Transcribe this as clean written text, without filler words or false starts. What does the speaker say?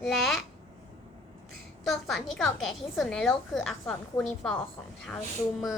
และ ตัวอักษรที่เก่าแก่ที่สุดในโลกคืออักษรคูนิฟอร์มของชาวซูเมอ